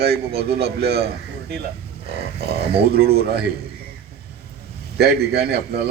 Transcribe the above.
बाजूला आपल्या महूद रोडवर आहे, त्या ठिकाणी आपल्याला.